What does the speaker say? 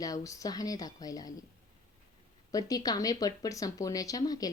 उत्साहाने दाखवायला आली. पण ती कामे पटपट संपवण्याच्या मागे.